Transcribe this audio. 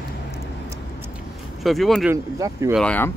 So if you're wondering exactly where I am,